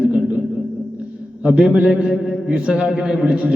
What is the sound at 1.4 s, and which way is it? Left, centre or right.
Mantra, right.